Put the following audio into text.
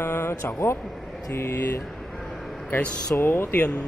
trả góp thì cái số tiền.